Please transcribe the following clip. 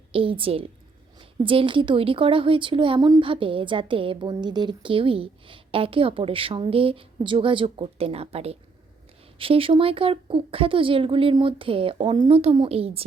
এই জেল। জেলটি তৈরি করা হয়েছিল এমনভাবে যাতে বন্দীদের কেউই একে অপরের সঙ্গে যোগাযোগ করতে না পারে। সেই সময়কার কুখ্যাত জেলগুলির মধ্যে অন্যতম এই জেল।